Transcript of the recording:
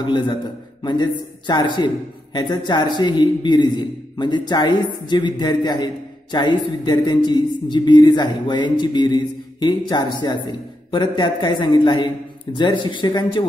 भागलं जातं, म्हणजेच 400, ह्याचा 400 ही बेरीज येईल. म्हणजे 40 जे विद्यार्थी आहेत, 40 विद्यार्थ्यांची जी बेरीज आहे, वयांची बेरीज ही 400 असेल. परत त्यात काय सांगितलं आहे, जर शिक्षकांचे